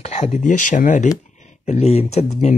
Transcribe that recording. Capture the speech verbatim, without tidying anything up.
الحديدية الشمالي اللي يمتد من.